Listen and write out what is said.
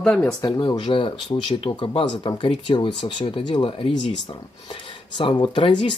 Остальное уже в случае тока базы там корректируется все это дело резистором. Сам вот транзистор.